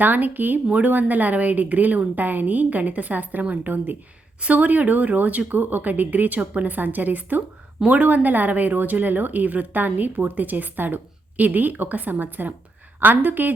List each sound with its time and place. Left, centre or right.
0.0 s a woman's voice: right